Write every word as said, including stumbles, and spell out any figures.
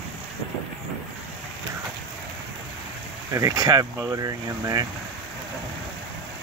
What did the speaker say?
The guy motoring in there.